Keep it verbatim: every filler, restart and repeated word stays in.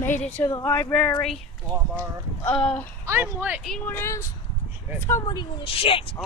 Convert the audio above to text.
Made it to the library. Uh, I'm what England is. Shit. Somebody with a shit.